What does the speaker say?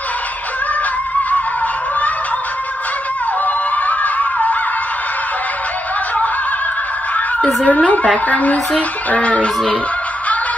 Is there no background music or is it?